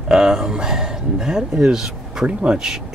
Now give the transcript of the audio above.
That is pretty much